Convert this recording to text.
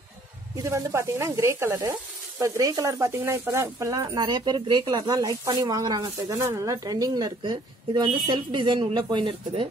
இது வந்து பார்த்தீங்கன்னா கிரே கலரு. இப்போ கிரே கலர் பார்த்தீங்கன்னா இப்போல்லாம் நிறைய பேர் கிரே கலர் தான் லைக் பண்ணி வாங்குறாங்க. இப்போ இதெல்லாம் நல்லா ட்ரெண்டிங்கில் இருக்குது. இது வந்து செல்ஃப் டிசைன் உள்ளே போயின்னு இருக்குது.